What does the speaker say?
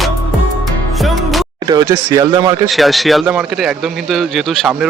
এটা হচ্ছে শিয়ালদা মার্কেট। শিয়ালদা মার্কেটে একদম কিন্তু যেহেতু সামনে।